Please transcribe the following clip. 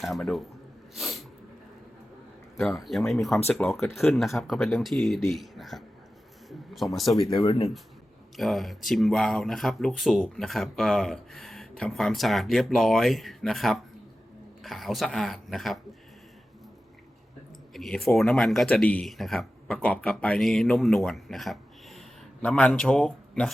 มาดู ก็ยังไม่มีความสึกหรอเกิดขึ้นนะครับ ก็เป็นเรื่องที่ดีนะครับ ส่งมา service level 1ก็ชิมวาล์วนะครับ ลูกสูบนะครับ ก็ ทำความสะอาดเรียบร้อยนะครับ ขาวสะอาดนะครับ อย่างนี้ flow น้ำมันก็จะดีนะครับ ประกอบกลับไปนี่นุ่มนวลนะครับ น้ำมันโช้คนะ